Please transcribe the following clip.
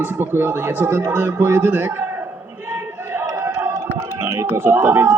Uspokojony nieco ten pojedynek. No i też odpowiedź.